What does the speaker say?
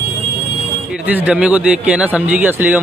कीर्ति इस डमी को देख के है ना समझी कि असली का।